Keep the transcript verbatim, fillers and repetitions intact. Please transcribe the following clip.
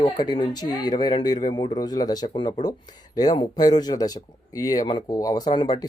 ఒకటి నుంచి ఇరవై రెండు ఇరవై మూడు రోజుల దశకున్నప్పుడు లేదా ముప్పై రోజుల దశకు ఈ మనకు అవసరాన్ని బట్టి.